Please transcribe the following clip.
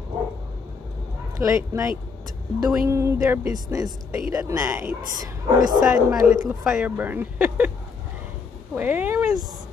Late night doing their business late at night beside my little fireburn. Where is